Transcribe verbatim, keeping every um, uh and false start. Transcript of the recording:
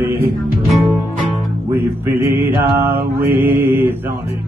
We fill it up with only.